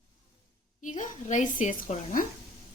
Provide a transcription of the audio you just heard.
ಈಗ ರೈಸ್ ಸೇರಿಸ್ಕೊಳ್ಳೋಣ.